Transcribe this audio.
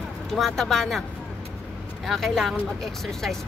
Tumataba na. Kaya kailangan mag-exercise.